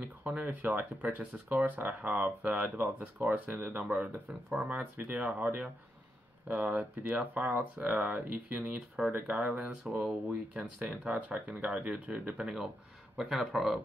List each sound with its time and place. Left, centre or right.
0.0 s speech: right; by 13.7 s centre